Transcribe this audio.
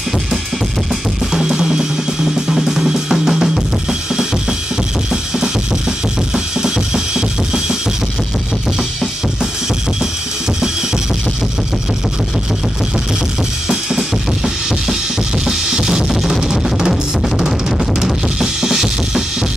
(no speech)